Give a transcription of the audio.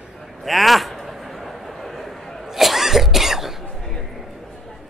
Ja.